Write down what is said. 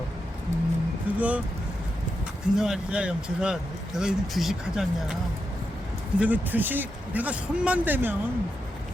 그거 근데 말이야, 영철아, 내가 요즘 주식 하잖냐. 근데 그 주식 내가 손만 대면.